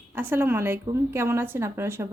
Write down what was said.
আসসালামু আলাইকুম, কেমন আছেন আপনারা সবাই?